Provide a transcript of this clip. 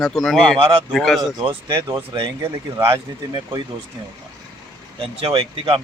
वो हमारा दोस्त है, दोस्त रहेंगे, लेकिन राजनीति में कोई दोस्त नहीं होता. त्यांचे वैयक्तिक.